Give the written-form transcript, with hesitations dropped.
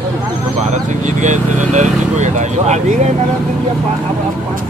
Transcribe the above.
तो भारत सिंह जीत गए तो नरेंद्र सिंह को हटाएंगे। तो हट ही गए नरेंद्र सिंह जी, अब।